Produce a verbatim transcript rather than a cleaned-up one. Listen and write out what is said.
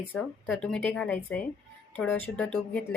तर तुम्ही ते घालायचं आहे. थोडं शुद्ध तूप घेतलं.